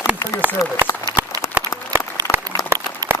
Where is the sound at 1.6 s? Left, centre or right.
Right.